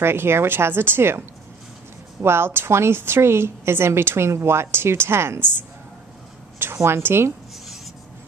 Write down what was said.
Right here, which has a 2. Well, 23 is in between what two tens? 20.